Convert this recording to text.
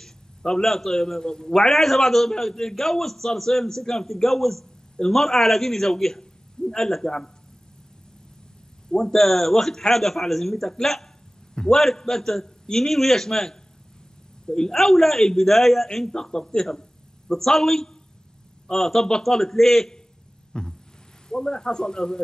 طب لا، طيب وبعدين عايزها بعد ما تتجوز صار يمسكها بتتجوز المرأة على دين زوجها. مين قال لك يا عم؟ وانت واخد حاجة على ذمتك؟ لا، وارد بقى انت يمين وهي شمال. الأولى البداية انت اخترتها بتصلي، طب بطلت ليه؟ والله حصل.